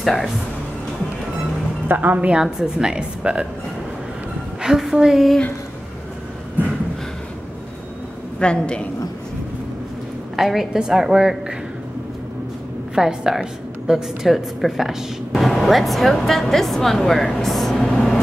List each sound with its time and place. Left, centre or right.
0.0 s speech: centre
1.9 s a woman's voice: right
2.3 s a woman's voice: centre
4.6 s a woman's voice: centre
8.4 s a woman's voice: centre
10.3 s a woman's voice: centre
12.9 s a woman's voice: centre
17.7 s vehicle: centre